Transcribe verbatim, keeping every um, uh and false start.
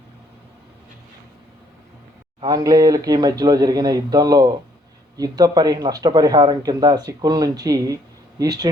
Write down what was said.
ఆంగ్లేయులకి మధ్యలో జరిగిన యుద్ధంలో యుద్ధ పరి నష్టపరిహారం కింద సిక్కుల నుంచి ఈస్ట్.